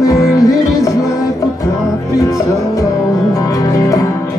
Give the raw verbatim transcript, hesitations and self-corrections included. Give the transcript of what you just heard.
May live his life for profits alone.